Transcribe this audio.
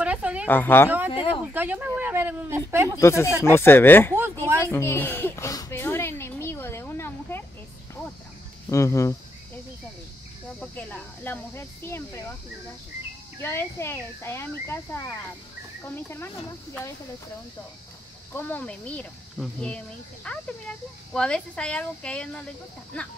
Por eso digo, Ajá. Yo antes de juzgar, yo me voy a ver en un espejo. Entonces no se ve. Juzgo. Dicen que el peor enemigo de una mujer es otra mujer. Eso es horrible. Porque la mujer siempre va a juzgar. Yo a veces, allá en mi casa, con mis hermanos, ¿no? Yo a veces les pregunto, ¿cómo me miro? Y ellos me dicen, ah, te miras bien. O a veces hay algo que a ellos no les gusta. No,